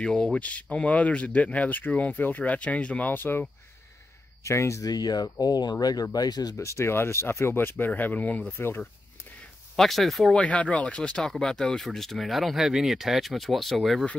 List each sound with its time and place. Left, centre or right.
0.0 s speech: centre
3.1 s speech: left
4.4 s speech: left
4.8 s speech: left
6.5 s speech: left
7.7 s speech: left
8.5 s speech: left
9.8 s speech: centre
10.3 s speech: left; by 14.0 s centre